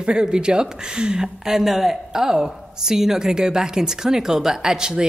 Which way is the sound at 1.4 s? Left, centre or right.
Centre.